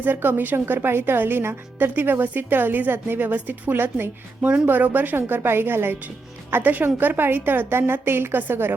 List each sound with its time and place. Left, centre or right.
0.0 s a woman's voice: right